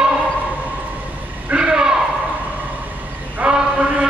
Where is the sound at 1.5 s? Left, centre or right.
Centre.